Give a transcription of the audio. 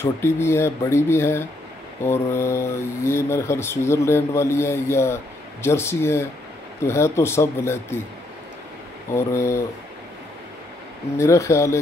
छोटी भी है, बड़ी भी है और ये मेरे ख्याल स्विट्ज़रलैंड वाली है या जर्सी है, तो है तो सब वलैती। और मेरा ख्याल है।